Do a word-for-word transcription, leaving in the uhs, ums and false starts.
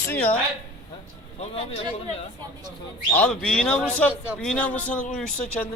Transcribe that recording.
Ya. Tamam abi, yapalım ya. Abi bir iğne vursak, bir iğne vursanız uyuşsa kendi.